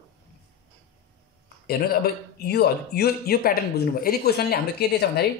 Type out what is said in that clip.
हेर्नु त, अब यो प्याटर्न बुझ्नुभयो। यदि क्वेसनले हाम्रो के दिएछ भन्दाखेरि।